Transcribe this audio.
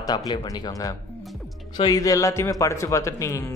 Apply பண்ணிக்கோங்க. So இது எல்லாத்தையுமே படித்து பார்த்துட்டு நீங்கள்.